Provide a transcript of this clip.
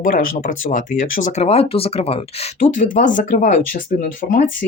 Обережно працювати. Якщо закривають, то закривають. Тут від вас закривають частину інформації.